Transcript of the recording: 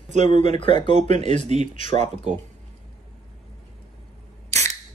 Flavor we're going to crack open is the tropical.